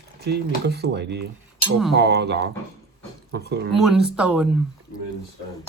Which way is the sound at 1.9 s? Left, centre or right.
Right.